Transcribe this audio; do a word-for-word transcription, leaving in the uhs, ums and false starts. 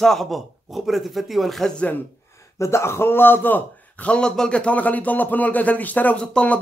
صاحبه وخبرة فتي ونخزن ندع خلاطه خلط بالقتل خليه يطلب والقتل اللي اشترى وزد طلب.